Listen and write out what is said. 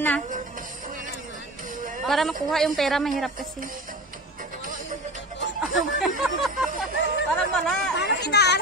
Na. Para makuha yung pera, mahirap kasi. Parang wala.